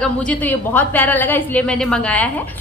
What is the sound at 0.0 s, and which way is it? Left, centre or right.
A woman's voice, centre.